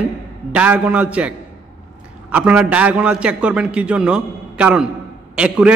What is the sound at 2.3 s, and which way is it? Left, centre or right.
A man's voice, centre.